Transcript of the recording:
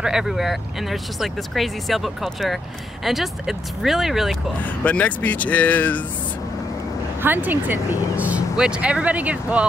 Everywhere, and there's just like this crazy sailboat culture, and just it's really, really cool. But next beach is Huntington Beach, which everybody gives, well,